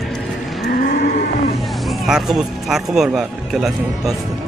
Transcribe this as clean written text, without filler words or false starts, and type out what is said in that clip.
Farqi bor baribir ikkalasining o'rtasida.